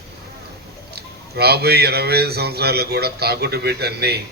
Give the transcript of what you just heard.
రాబోయే 25 సంవత్సరాలు కూడా తాకట్టు పెట్టి అన్ని.